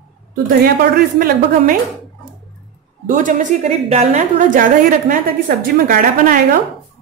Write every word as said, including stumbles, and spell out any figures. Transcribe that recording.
तो धनिया पाउडर इसमें लगभग हमें दो चम्मच के करीब डालना है, थोड़ा ज़्यादा ही रखना है ताकि सब्जी में गाढ़ापन आएगा।